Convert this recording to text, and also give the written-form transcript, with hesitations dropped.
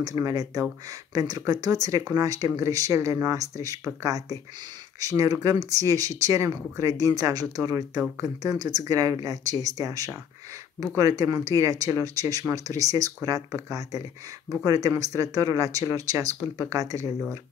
Numele Tău, pentru că toți recunoaștem greșelile noastre și păcate și ne rugăm Ție și cerem cu credință ajutorul Tău, cântându-ți graiurile acestea așa. Bucură-te, mântuirea celor ce își mărturisesc curat păcatele. Bucură-te, mustrătorul acelor ce ascund păcatele lor.